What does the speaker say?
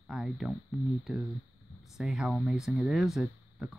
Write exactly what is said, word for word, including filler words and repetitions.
I don't need to say how amazing it is. It the